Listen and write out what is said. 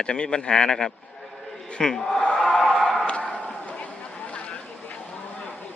จะมีปัญหานะครับ